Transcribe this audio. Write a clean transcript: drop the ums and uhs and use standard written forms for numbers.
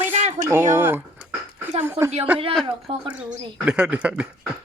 ไม่ได้คน โอ้ เดียวอะพี่ทำคนเดียวไม่ได้หรอกพ่อก็รู้นี่ เดี๋ยวเดี๋ยวเดี๋ยว